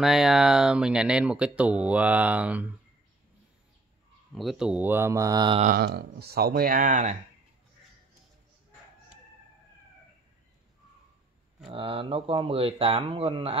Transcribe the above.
Nay mình lại lên một cái tủ mà 60A này. Nó có 18 con.